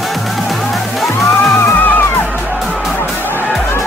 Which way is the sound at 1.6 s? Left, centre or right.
Left.